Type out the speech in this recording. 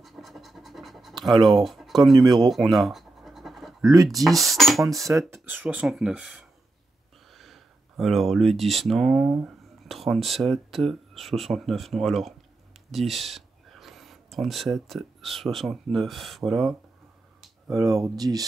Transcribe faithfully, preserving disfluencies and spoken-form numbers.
Alors, comme numéro, on a le dix, trente-sept, soixante-neuf. Alors, le dix, non. trente-sept, soixante-neuf, non. Alors, dix, trente-sept, soixante-neuf, voilà. Alors, dix.